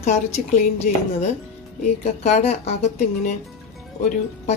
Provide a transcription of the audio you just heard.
കറിച്ച് clean ചെയ്യുന്നത് ഈ കക്കാടെ അകത്തിങ്ങനെ ഒരു